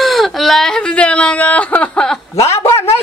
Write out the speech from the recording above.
Life देना गा। लाभ नहीं।